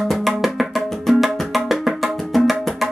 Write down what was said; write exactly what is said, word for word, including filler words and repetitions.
(no speech)